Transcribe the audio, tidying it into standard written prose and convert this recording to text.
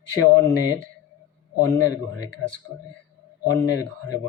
সে অন্যের ঘরে কাজ করে, অন্যের ঘরে।